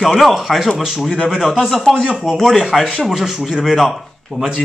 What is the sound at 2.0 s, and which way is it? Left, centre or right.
Speech, centre.